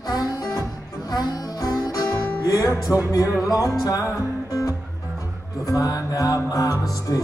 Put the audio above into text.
Yeah, it took me a long time to find out my mistake.